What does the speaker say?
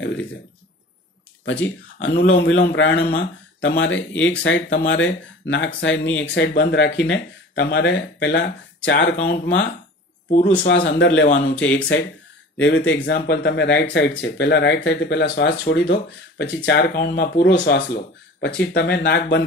એવી રીતે. પછી અનુલોમ વિલોમ પ્રાણાયામમાં તમારે એક સાઈડ, તમારે નાક સાઈડની એક સાઈડ બંધ રાખીને તમારે પહેલાં 4 કાઉન્ટમાં પૂરું શ્વાસ અંદર લેવાનું છે એક સાઈડ. જેવી રીતે એક્ઝામ્પલ તમે રાઈટ સાઈડ છે, પહેલાં રાઈટ સાઈડથી પહેલાં શ્વાસ છોડી દો, પછી 4 કાઉન્ટમાં પૂરો શ્વાસ લો, પછી તમે નાક બંધ.